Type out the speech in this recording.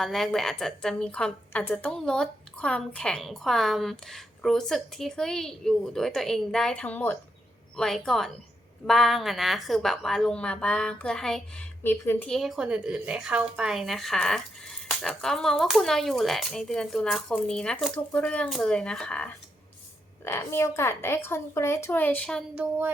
อนแรกเลยอาจจะมีความอาจจะต้องลดความแข็งความรู้สึกที่เฮ้ยอยู่ด้วยตัวเองได้ทั้งหมด ไว้ก่อนบ้างอะนะ คือแบบว่าลงมาบ้างเพื่อให้มีพื้นที่ให้คนอื่นๆได้เข้าไปนะคะ แล้วก็มองว่าคุณเอาอยู่แหละในเดือนตุลาคมนี้นะทุกๆเรื่องเลยนะคะ และมีโอกาสได้ congratulation ด้วย